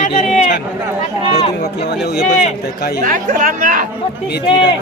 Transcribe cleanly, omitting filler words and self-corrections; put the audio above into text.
छान. बरं, तुम्ही वकलावाले हे पण सांगताय काय आहे. मेथी.